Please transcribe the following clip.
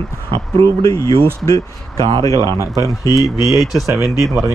Approved used കാറുകളാണ്. ഇപ്പം ഈ VH70 എന്ന് പറഞ്ഞ്.